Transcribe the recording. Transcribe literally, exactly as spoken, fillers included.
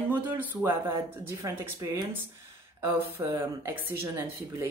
Models who have had different experience of um, excision and fibulation.